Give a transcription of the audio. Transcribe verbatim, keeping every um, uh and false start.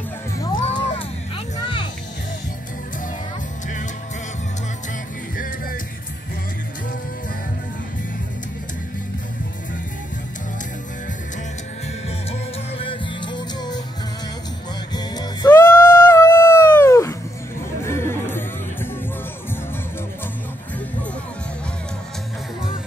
No, I'm not.